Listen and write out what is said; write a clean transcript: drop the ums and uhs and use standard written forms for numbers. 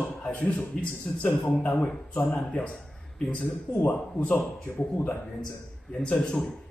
海巡署已指示政风单位专案调查，秉持护网护众，绝不护短原则，严正处理。